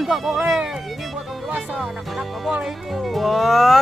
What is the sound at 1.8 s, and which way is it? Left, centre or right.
Speech, centre.